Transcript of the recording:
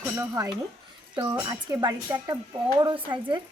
এখনও হয়নি। তো আজকে বাড়িতে একটা বড় সাইজের